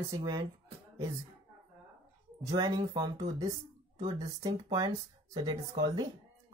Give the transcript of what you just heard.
Segment is joining from two distinct points, so that is called the.